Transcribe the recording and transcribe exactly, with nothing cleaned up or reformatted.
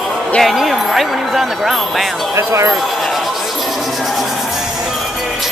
Yeah, he kneed him right when he was on the ground. Bam. That's what I heard.